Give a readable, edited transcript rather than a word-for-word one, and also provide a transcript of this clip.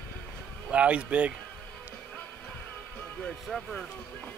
Wow, he's big. Good suffer.